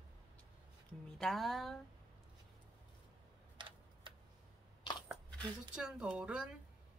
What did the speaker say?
입니다. 계수층 돌은.